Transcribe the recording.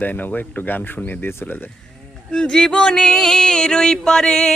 নেবো, একটু গান শুনিয়ে দিয়ে চলে যায়। জীবনের ওই পারে।